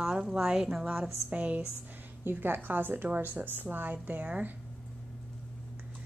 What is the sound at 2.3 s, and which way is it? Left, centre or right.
A woman's voice, right.